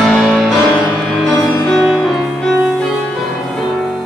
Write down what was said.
(no speech)